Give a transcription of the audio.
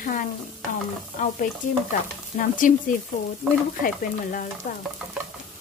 ทานเอาไปจิ้มกับน้ำจิ้มซีฟู้ดไม่รู้ใครเป็นเหมือนเราหรือเปล่า